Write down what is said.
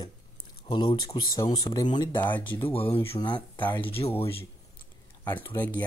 Rolou discussão sobre a imunidade do anjo na tarde de hoje. Arthur Aguiar.